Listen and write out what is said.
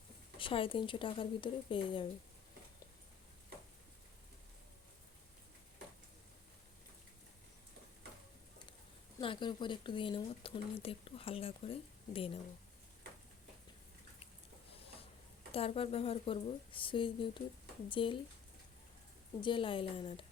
350 টাকার ভিতরে পেয়ে যাবে। নাকের উপর একটু দিয়ে নেবো, থুতনিতে একটু হালকা করে দিয়ে নেব। তারপর ব্যবহার করব সুইস বিউটির জেল আইলাইনার।